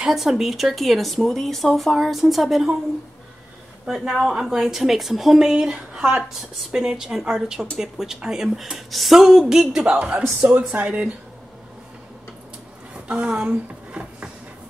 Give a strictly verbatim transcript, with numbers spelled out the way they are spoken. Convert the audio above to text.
I had some beef jerky and a smoothie so far since I've been home. But now I'm going to make some homemade hot spinach and artichoke dip, which I am so geeked about. I'm so excited. Um,